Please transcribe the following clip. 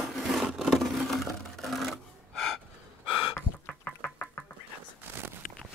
Relax.